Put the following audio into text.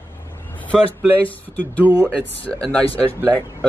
First place to do, it's a nice